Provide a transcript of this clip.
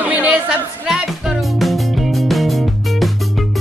Subscribe કરો.